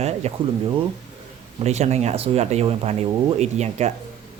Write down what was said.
ယခုလိုမျိုးမလေးရှားနိုင်ငံအစိုးရတရားဝင်ဘဏ်တွေကို ATM ကတ်။